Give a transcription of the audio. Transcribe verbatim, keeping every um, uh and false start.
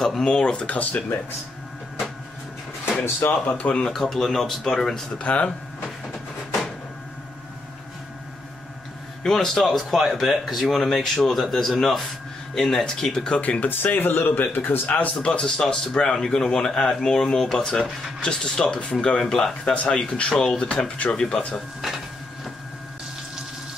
Up more of the custard mix. We're going to start by putting a couple of knobs of butter into the pan. You want to start with quite a bit because you want to make sure that there's enough in there to keep it cooking, but save a little bit because as the butter starts to brown, you're going to want to add more and more butter just to stop it from going black. That's how you control the temperature of your butter.